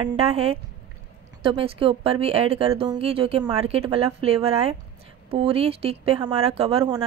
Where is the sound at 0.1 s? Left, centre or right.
Right.